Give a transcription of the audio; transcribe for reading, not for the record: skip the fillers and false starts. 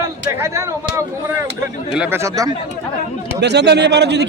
এগুলা বেচার দাম? বেচা দাম এবারে যদি।